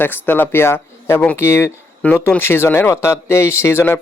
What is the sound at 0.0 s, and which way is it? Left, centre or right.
Speech, left.